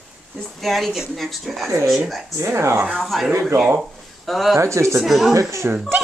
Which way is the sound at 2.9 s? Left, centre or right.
Centre.